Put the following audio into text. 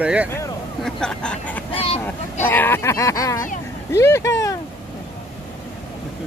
Hija.